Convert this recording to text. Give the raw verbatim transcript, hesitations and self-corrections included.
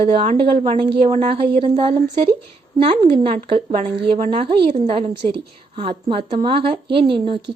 ஆண்டுகள் வணங்கியவனாக இருந்தாலும் சரி, நான்கு நாட்கள் வணங்கியவனாக இருந்தாலும் சரி, ஆத்மார்த்தமாக என்னை நோக்கி.